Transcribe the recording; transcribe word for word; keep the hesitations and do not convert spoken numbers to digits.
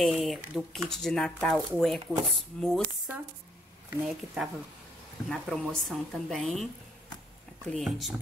É, do kit de Natal, o Ecos Moça, né, que tava na promoção também. A cliente.